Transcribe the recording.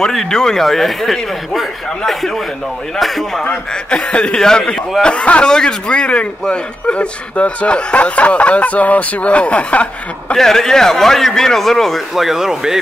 What are you doing out here? That didn't even work. I'm not doing it no more. You're not doing my armpit. Yeah. Well, look, it's bleeding. Like, that's it. That's all she wrote. Yeah. Why are you being a little baby?